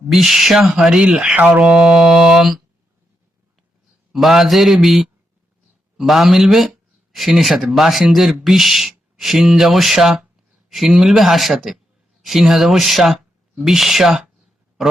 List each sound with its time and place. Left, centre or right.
0.1 s speech: centre
1.4 s speech: right
1.6 s speech: centre
4.1 s speech: centre